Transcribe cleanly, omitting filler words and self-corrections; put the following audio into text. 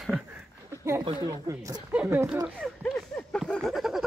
一泊置くんだ。